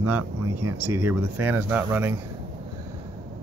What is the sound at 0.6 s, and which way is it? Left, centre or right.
Speech, centre.